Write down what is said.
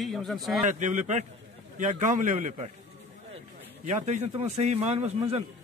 यम जन सही लेवल पे या गाम लेवल पे या तज तमन सही मानवस मंजन।